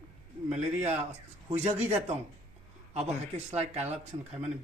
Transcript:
Malaria huijagwi da tong, abo hai khe slide collection khaimani.